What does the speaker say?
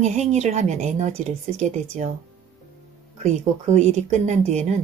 행위를 하면 에너지를 쓰게 되죠. 그리고 그 일이 끝난 뒤에는